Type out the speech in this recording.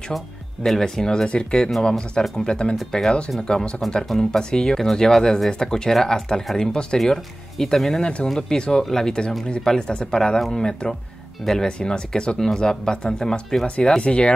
Del vecino, es decir que no vamos a estar completamente pegados, sino que vamos a contar con un pasillo que nos lleva desde esta cochera hasta el jardín posterior, y también en el segundo piso la habitación principal está separada un metro del vecino, así que eso nos da bastante más privacidad. Y si llegara